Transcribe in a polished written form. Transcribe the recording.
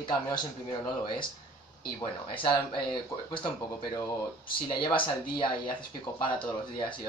Al menos en primero no lo es. Y bueno, esa cuesta un poco, pero si la llevas al día y haces pico pala todos los días y